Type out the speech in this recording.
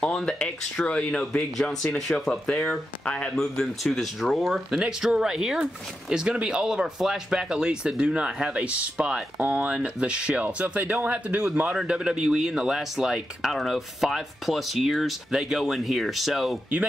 On the extra, you know, big John Cena shelf up there, I have moved them to this drawer. The next drawer right here is going to be all of our flashback Elites that do not have a spot on the shelf. So if they don't have to do with modern WWE in the last, like, I don't know, 5+ years, they go in here. So you may